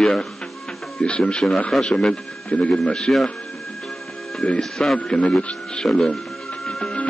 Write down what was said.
כשם שנחש עומד כנגד משיח, ועשיו כנגד שלום.